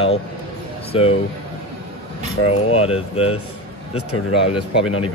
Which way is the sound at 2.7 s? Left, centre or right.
Centre.